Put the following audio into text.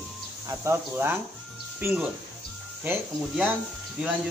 Atau tulang pinggul. Oke, kemudian dilanjutkan.